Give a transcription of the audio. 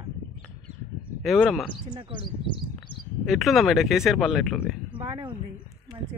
ఏ ఊరమ్మా? చిన్న కొడు. ఎట్లుందమ్మా ఇక్కడ కేసీఆర్ పాలన ఎట్లుంది? బాగానే ఉంది, మంచిగా.